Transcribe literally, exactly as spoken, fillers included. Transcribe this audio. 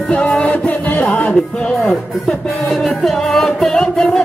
Genera adicción, esto P V C peor que el.